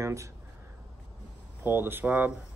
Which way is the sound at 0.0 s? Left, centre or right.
Right.